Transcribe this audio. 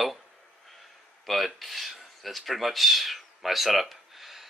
But that's pretty much my setup.